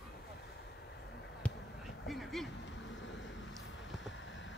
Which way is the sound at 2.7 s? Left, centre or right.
Left.